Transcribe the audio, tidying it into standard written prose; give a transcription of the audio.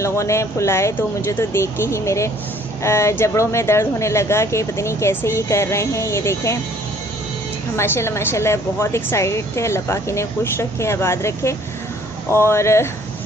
लोगों ने फुलाए तो मुझे तो देख के ही मेरे जबड़ों में दर्द होने लगा कि पता नहीं कैसे ये कर रहे हैं। ये देखें, माशाल्लाह माशाल्लाह बहुत एक्साइटेड थे। अल्लाह पाक इन्हें खुश रखे, आबाद रखे। और।